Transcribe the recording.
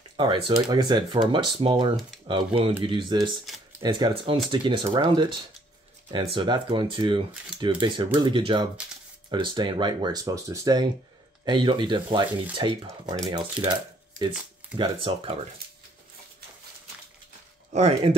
All right, so like I said, for a much smaller wound, you'd use this, and it's got its own stickiness around it. And so that's going to do basically a really good job of just staying right where it's supposed to stay. And you don't need to apply any tape or anything else to that. It's got itself covered. All right, and